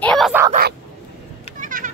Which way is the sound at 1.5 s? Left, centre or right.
Right.